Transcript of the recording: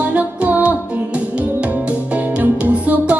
Lokohin ng puso ko.